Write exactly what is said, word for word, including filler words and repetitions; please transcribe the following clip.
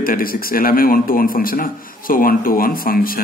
Thirty six. எல்லாமே one to one ஃபங்க்ஷனா? So one to one function.